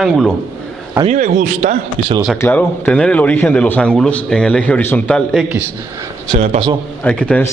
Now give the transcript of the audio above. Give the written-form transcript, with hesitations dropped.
Ángulo. A mí me gusta, y se los aclaro, tener el origen de los ángulos en el eje horizontal X. Se me pasó, hay que tener